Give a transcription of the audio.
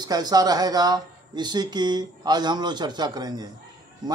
कैसा रहेगा, इसी की आज हम लोग चर्चा करेंगे।